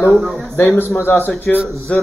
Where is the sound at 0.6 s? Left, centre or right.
Left.